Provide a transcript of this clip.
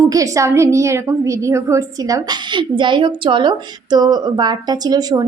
মুখের সামনে নিয়ে এরকম ভিডিও করছিলাম। যাই হোক চলো, তো বারটা ছিল শনি।